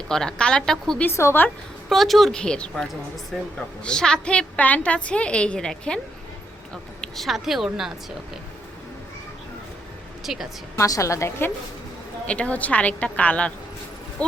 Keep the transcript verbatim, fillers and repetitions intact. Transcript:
করা। কালারটা খুবই সোবার, প্রচুর ঘের। পায়জামা হবে সেম কাপড়ে। সাথে প্যান্ট আছে, এই যে দেখেন, ওকে, সাথে ওড়না আছে। ওকে, ঠিক আছে। মাশাল্লাহ, দেখেন এটা হচ্ছে আরেকটা কালার।